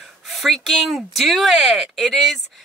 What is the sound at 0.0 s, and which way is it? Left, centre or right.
Speech, centre.